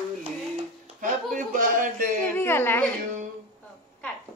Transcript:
Happy birthday to you. Cut.